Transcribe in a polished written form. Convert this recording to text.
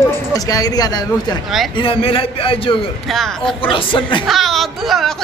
Iskaaga dhigaa dhaa moogtahay inaa meel happy aa joogo oo quruxsan. Haa, waa duwa.